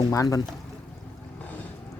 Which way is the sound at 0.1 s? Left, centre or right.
Left.